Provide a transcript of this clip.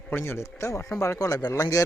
പൊളിഞ്ഞു. എത്ര വർഷം പഴക്കമുള്ള വെള്ളം കയറി.